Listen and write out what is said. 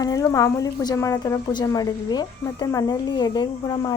ಮನೇಲೂ ಮಾಮೂಲಿ ಪೂಜೆ ಮಾಡೋ ಥರ ಪೂಜೆ ಮಾಡಿದ್ವಿ. ಮತ್ತು ಮನೆಯಲ್ಲಿ ಎಡೆಗೂ ಕೂಡ.